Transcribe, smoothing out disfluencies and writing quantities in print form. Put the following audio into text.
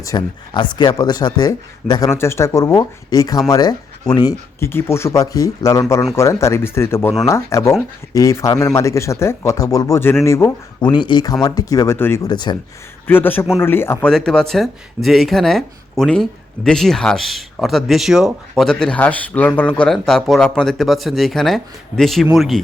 আজকে আপনাদের সাথে দেখানোর চেষ্টা করব এই খামারে উনি কি কি পশু পাখি লালন পালন করেন তারই বিস্তারিত বর্ণনা এবং এই ফার্মের মালিকের সাথে কথা বলবো, জেনে নিব উনি এই খামারটি কিভাবে তৈরি করেছেন। প্রিয় দর্শক মণ্ডলী, আপনারা দেখতে পাচ্ছেন যে এখানে উনি দেশি হাঁস অর্থাৎ দেশীয় প্রজাতির হাঁস লালন পালন করেন। তারপর আপনারা দেখতে পাচ্ছেন যে এখানে দেশি মুরগি।